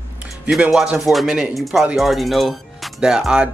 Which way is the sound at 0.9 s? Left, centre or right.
Centre.